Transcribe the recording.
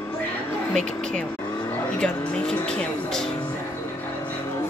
Make it count. You gotta make it count.